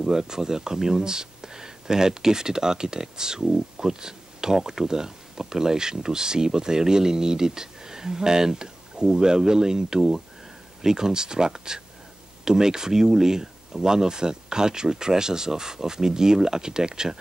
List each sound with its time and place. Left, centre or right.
0.1 s speech: centre